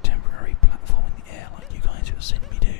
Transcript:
Temporary platform in the air like you guys have seen me do.